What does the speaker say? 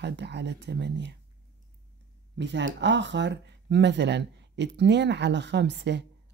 على 8. مثال آخر مثلا 2 على 5.